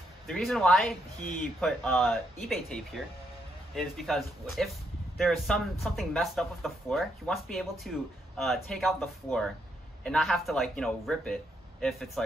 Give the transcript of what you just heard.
The reason why he put Ipe tape here is because if there is something messed up with the floor, he wants to be able to take out the floor and not have to, like, you know, rip it if it's